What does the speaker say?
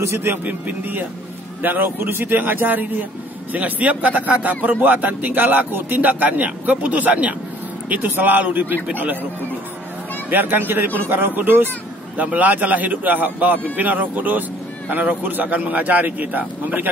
Kudus itu yang pimpin dia. Dan Roh Kudus itu yang ajari dia. Sehingga setiap kata-kata, perbuatan, tingkah laku, tindakannya, keputusannya, itu selalu dipimpin oleh Roh Kudus. Biarkan kita dipenuhkan Roh Kudus dan belajarlah hidup bawah pimpinan Roh Kudus, karena Roh Kudus akan mengajari kita, memberikan